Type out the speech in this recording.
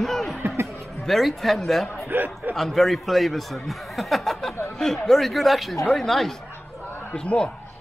Very tender and very flavorsome. Very good actually, it's very nice. There's more.